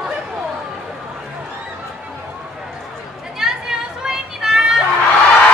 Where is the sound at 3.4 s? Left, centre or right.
Centre.